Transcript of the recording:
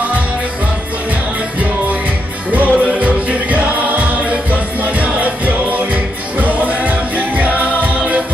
Pas mane atjoji, Rolelio žirgelį pas mane atjoji, rolelio žirgelį.